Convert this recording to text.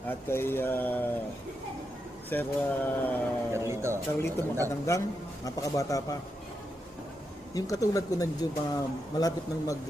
At kay Sir Carlito. Carlito Macadangdang, napakabata pa. Yung katulad ko nandiyo pa malapit nang mag